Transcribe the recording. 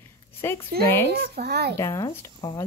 Six friends danced all.